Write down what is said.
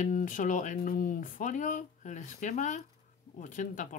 Solo en un folio, el esquema, 80 por